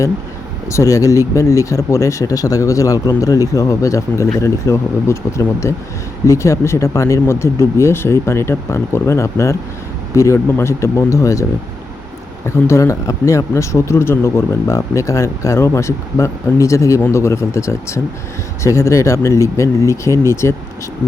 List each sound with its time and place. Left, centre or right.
0.7 s speech: left
12.5 s speech: left